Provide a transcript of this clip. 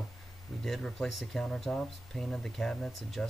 We did replace the countertops, painted the cabinets, adjusted.